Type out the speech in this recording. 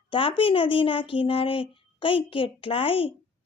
તાપી નદીના કિનારે કંઈ કેટલાય.